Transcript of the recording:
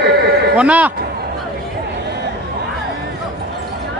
Ona.